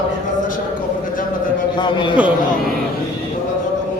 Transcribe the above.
আব্দুর রাজ্জাক সাহেবের কবরকে জান্নাতের বাগিচা বানায়। আল্লাহ, যত।